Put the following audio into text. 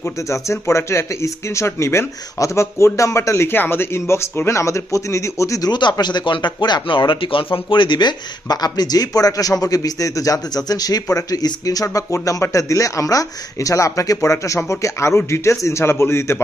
করতে চাচ্ছেন প্রোডাক্টের একটা স্ক্রিনশট নেবেন অথবা কোড নাম্বারটা লিখে আমাদের ইনবক্স করবেন। আমাদের প্রতিনিধি অতি দ্রুত আপনার সাথে কন্ট্যাক্ট করে আপনার অর্ডারটি কনফার্ম করে দিবে, বা আপনি যেই প্রোডাক্টটা সম্পর্কে বিস্তারিত জানতে চাচ্ছেন সেই প্রোডাক্টের স্ক্রিনশট বা কোড নাম্বারটা দিলে আমরা ইনশাআল্লাহ আপনাকে প্রোডাক্টটা সম্পর্কে আরও ডিটেলস ইনশাআল্লাহ বলে দিতে পারব।